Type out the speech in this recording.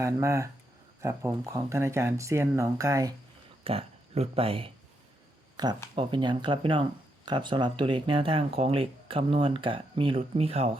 านมาครับผมของท่านอาจารย์เซียนหนองคาย กะหลุดไป ครับบ่เป็นหยังครับพี่น้องครับสำหรับตัวเลขแนวทางของเลขคำนวณกะมีหลุดมีเข้า